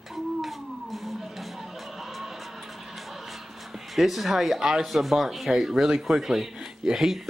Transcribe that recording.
This is how you ice a bundt cake really quickly. You heat